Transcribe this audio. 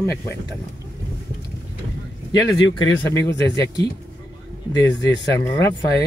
Me cuenta, ¿no? Ya les digo, queridos amigos, desde aquí, desde San Rafael.